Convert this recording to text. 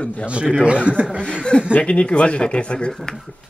終了。焼肉マジで検索。